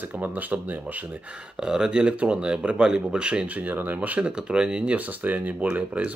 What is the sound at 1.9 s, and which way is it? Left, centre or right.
Speech, right.